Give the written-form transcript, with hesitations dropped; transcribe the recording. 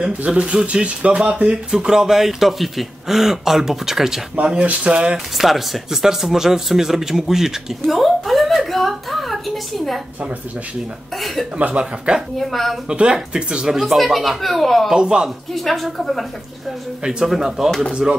Żeby wrzucić do waty cukrowej Toffifee. Albo poczekajcie, mam jeszcze starsy. Ze starsów możemy w sumie zrobić mu guziczki. No, ale mega, tak, i na ślinę. Sama jesteś na ślinę. Masz marchewkę? Nie mam. No to jak ty chcesz zrobić No w sklepie bałwana? nie było. Bałwan. Kiedyś miałam żelkowe marchewki, szkoda, że... Ej, co wy na to, żeby zrobić